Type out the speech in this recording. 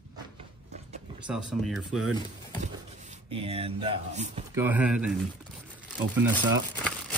Get yourself some of your fluid and go ahead and open this up.